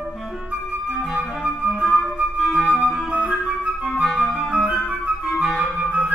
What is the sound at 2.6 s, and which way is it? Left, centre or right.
Flute, right.